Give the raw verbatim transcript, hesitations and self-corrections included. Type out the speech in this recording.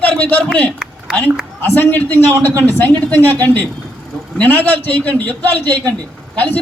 మీ తరపునే అని అసంఘటితంగా ఉండకండి, సంఘటితంగా కండి, నినాదాలు చేయకండి, యుద్ధాలు చేయకండి, కలిసి.